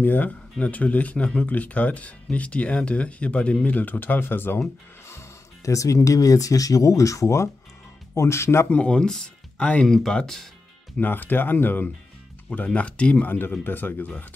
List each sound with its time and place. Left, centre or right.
0.0 s speech: left
5.7 s speech: left
8.1 s speech: left
8.6 s speech: centre
11.0 s speech: left
12.4 s speech: left
13.7 s speech: left